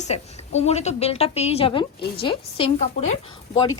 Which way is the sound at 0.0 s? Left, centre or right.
Left.